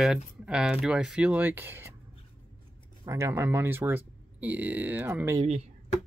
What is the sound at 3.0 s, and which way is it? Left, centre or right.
Speech, centre.